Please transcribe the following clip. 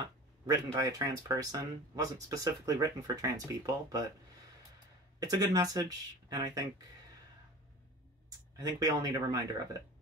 Written by a trans person. It wasn't specifically written for trans people, but it's a good message, and I think we all need a reminder of it.